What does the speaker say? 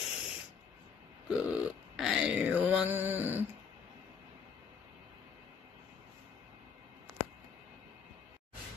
Ai luôn.